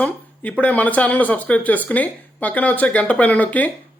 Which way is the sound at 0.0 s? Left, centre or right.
Left.